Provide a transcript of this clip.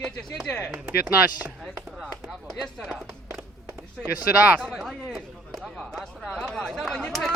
Jedziesz, jedziesz! 15. Brawo, jeszcze raz. Jeszcze raz. Dawaj, dawaj, dawaj, dawaj, nie czekaj.